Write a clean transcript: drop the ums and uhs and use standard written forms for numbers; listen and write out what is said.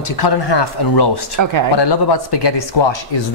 To cut in half and roast. Okay. What I love about spaghetti squash is